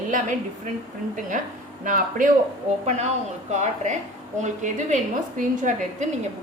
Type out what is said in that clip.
எல்லாமே டிஃப்ரெண்ட் பிரிண்ட்டுங்க. நான் அப்படியே ஓப்பனாக உங்களுக்கு காட்டுறேன். உங்களுக்கு எது வேணுமோ ஸ்க்ரீன்ஷாட் எடுத்து நீங்கள் புக்.